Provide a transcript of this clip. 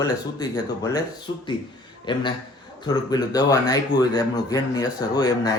ભલે સૂતી છે તો ભલે સૂતી, એમને થોડુંક પેલું દવા નાખ્યું હોય તો એમનું ઘેનની અસર હોય એમના.